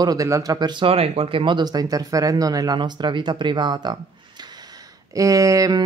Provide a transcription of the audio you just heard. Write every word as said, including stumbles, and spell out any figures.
Dell'altra persona in qualche modo sta interferendo nella nostra vita privata. E,